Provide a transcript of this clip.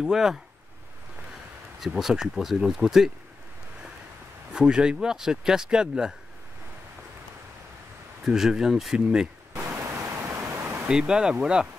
Voir. C'est pour ça que je suis passé de l'autre côté. Faut que j'aille voir cette cascade là que je viens de filmer. Et ben la voilà.